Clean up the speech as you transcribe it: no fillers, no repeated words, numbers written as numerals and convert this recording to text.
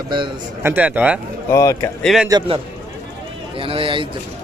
అంతే అంటావా? ఓకే. ఇవేం చెప్తున్నారు? 85.